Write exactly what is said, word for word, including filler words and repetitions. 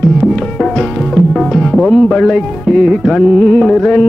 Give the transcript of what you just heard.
பொம்பளைக்கு கண்ணு.